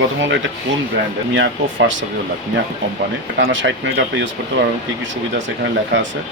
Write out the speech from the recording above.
প্রথম হলো এটা কোন ব্র্যান্ডের, Miyako first of your life, Miyako company. টানা 60 মিনিট আপনি ইউজ করতে পারবেন। কী কী সুবিধা আছে এখানে লেখা আছে।